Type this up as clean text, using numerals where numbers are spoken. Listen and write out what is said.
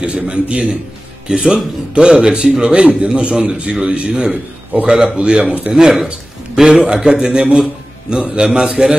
Que se mantienen, que son todas del siglo XX, no son del siglo XIX. Ojalá pudiéramos tenerlas. Pero acá tenemos, ¿no?, la máscara.